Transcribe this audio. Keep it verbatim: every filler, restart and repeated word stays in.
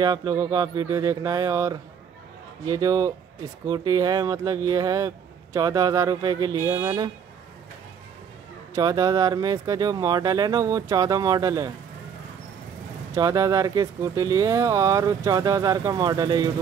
आप लोगों को आप वीडियो देखना है। और ये जो स्कूटी है मतलब ये है चौदह हज़ार रुपये के लिए है मैंने। चौदह हज़ार में इसका जो मॉडल है ना वो चौदह मॉडल है। चौदह हज़ार की स्कूटी ली है और चौदह हज़ार का मॉडल है यूट्यूब।